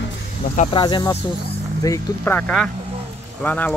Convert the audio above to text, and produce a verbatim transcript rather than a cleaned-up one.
Nós tá trazendo nossos veículos tudo pra cá, lá na loja.